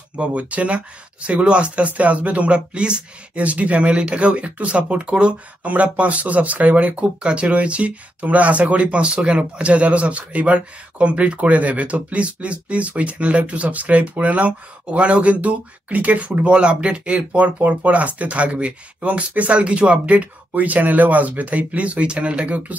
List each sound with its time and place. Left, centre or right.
0.2 s speech: right